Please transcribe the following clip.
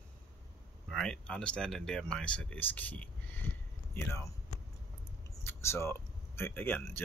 Right? Understanding their mindset is key, you know. So again,